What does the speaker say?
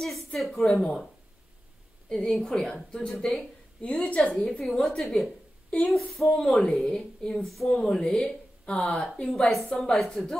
Easiest grammar in Korean, don't you think? You just, if you want to be informally invite somebody to do.